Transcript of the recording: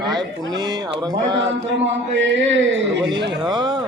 काय पुणे, औरंगाबाद, मैदान क्रमांक 1. परभणी. हा.